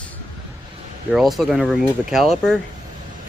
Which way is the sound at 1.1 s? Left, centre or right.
Centre.